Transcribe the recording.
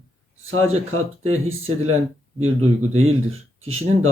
sadece kalpte hissedilen bir duygu değildir. Kişinin